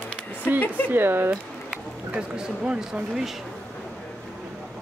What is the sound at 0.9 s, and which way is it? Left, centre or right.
Speech, right.